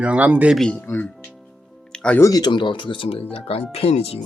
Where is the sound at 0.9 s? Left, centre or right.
Left.